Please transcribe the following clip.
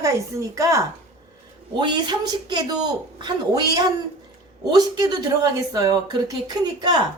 있으니까 오이 30개도 한 오이 한 50개도 들어가겠어요. 그렇게 크니까.